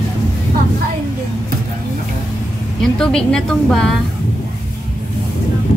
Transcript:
Kakain din. Yung tubig na tumba.